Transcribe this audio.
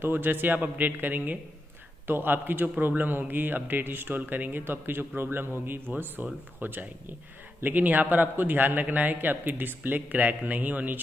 तो जैसे आप अपडेट करेंगे तो आपकी जो प्रॉब्लम होगी, अपडेट इंस्टॉल करेंगे तो आपकी जो प्रॉब्लम होगी वो सॉल्व हो जाएगी। लेकिन यहाँ पर आपको ध्यान रखना है कि आपकी डिस्प्ले क्रैक नहीं होनी।